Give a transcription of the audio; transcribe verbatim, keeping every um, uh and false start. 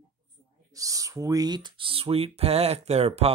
Sweet, sweet pack there, Pop.